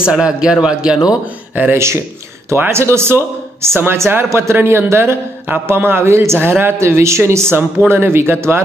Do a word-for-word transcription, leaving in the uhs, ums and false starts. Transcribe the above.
સાડા અગિયાર વાગ્યાનો રહેશે. તો આ છે દોસ્તો, સમાચાર પત્રની અંદર આપવામાં આવેલ જાહેરાત વિશેની સંપૂર્ણ અને વિગતવાર.